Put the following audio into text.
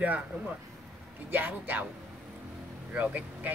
Dạ đúng rồi. Cái dáng chậu, rồi cái.